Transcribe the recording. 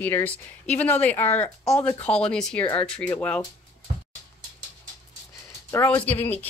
Feeders, even though they are, all the colonies here are treated well. They're always giving me